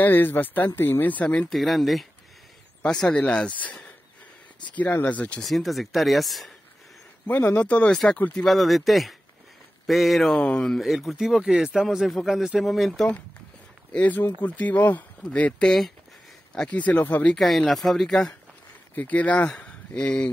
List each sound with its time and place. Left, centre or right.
0.0 s speech: left
1.5 s speech: centre
2.8 s speech: centre
5.4 s speech: centre
7.2 s speech: left
8.5 s speech: centre
10.3 s speech: centre
13.9 s speech: left
17.4 s speech: centre
18.9 s speech: centre